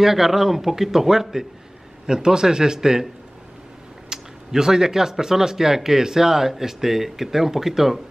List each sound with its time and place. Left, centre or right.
0.0 s speech: centre
4.1 s speech: centre